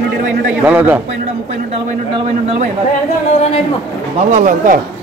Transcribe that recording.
120, 120, 30, 130, 140, 140, 140.